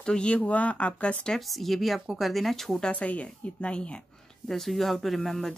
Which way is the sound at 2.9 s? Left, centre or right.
Left.